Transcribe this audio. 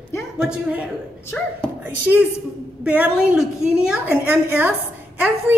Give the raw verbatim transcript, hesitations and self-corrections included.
Yeah. What you have? Sure. She's battling leukemia and M S. Every